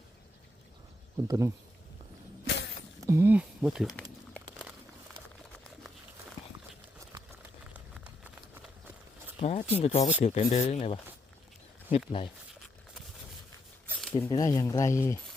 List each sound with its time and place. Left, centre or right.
1.3 s speech: centre
3.0 s speech: centre
4.4 s a sound: centre
7.7 s a sound: centre
9.4 s speech: left
13.8 s zipper: centre
14.2 s speech: centre